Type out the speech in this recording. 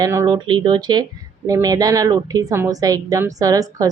લોટ લીધો છે અને મેદાના લોટથી સમોસા એકદમ સરસ.